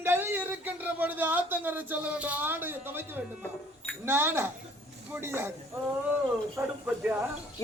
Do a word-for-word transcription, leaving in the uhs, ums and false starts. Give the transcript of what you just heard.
இருக்கின்ற பொழுது ஆத்தங்கரை செல்ல வேண்டும், ஆடையை துவைக்க வேண்டுமா? நானா? முடியாது. ஓ, தடுப்பத்தியா?